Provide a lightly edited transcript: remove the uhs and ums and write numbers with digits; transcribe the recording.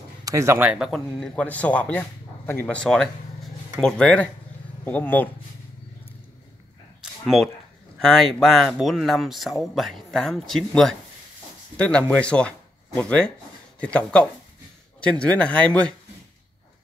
Cái dòng này bác con liên quan đến sò nhé. Ta nhìn vào sò đây, một vế đây, không có 1 1 2 3 4 5 6 7 8 9 10, tức là 10 sò một vế, thì tổng cộng trên dưới là 20.